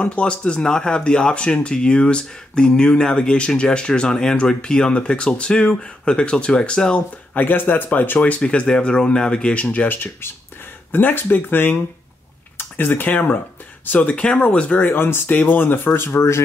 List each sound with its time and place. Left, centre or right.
0.0 s speech: left
7.3 s speech: left
8.4 s speech: centre
9.8 s speech: left
12.5 s a sound: left
13.1 s speech: left
13.8 s speech: left
15.0 s speech: left